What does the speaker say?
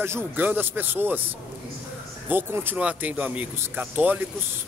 Julgando as pessoas. Vou continuar tendo amigos católicos.